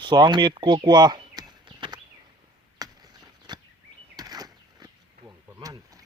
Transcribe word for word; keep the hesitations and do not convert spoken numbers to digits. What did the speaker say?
สองเมตรกว่า กว้างประมาณ